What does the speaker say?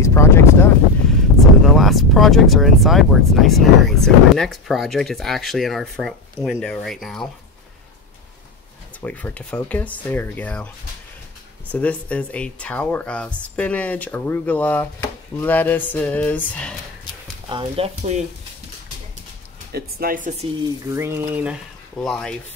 Projects done. So the last projects are inside where it's nice and warm. So my next project is actually in our front window right now. Let's wait for it to focus. There we go. So this is a tower of spinach, arugula, lettuces. Definitely, it's nice to see green life.